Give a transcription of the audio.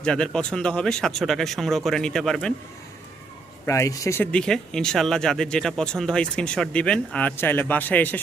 যাদের পছন্দ হবে 700 টাকায় সংগ্রহ করে নিতে পারবেন। প্রায় শেষের দিকে ইনশাল্লাহ, যাদের যেটা পছন্দ হয় স্ক্রিনশট দিবেন, আর চাইলে বাসায় এসে।